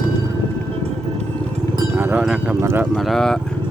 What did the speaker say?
มาเลาะนะครับมาเลาะมาเลาะ